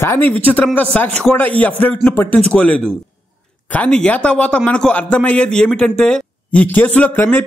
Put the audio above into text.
కానీ విచిత్రంగా సాక్షి కూడా ఈ అఫిడవిట్ను పట్టించుకోలేదు. కానీ ఏతావాత మనకు అర్థమయ్యేది ఏమిటంటే ఈ కేసులో క్రమేపీ